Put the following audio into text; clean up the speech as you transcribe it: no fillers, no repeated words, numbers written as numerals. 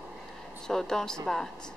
手动是吧？